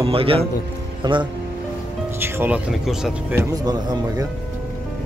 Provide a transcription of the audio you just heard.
Hammaga mana ichki holatini ko'rsatib qo'yamiz mana hammaga.